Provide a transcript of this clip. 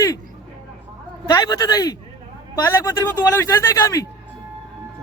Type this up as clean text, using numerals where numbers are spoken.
काय पद्धत आहे ही? पालकमंत्री म्हणून तुम्हाला विचारायचं नाही का आम्ही?